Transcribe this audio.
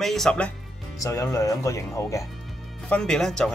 A10咧就有兩個型號嘅，分別咧就係。